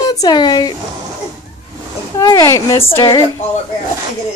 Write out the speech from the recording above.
That's all right. All right, mister. Polar bear. I think it